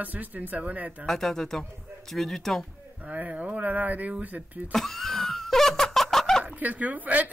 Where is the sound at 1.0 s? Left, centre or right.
Centre.